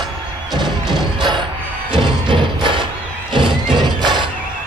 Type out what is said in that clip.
(no speech)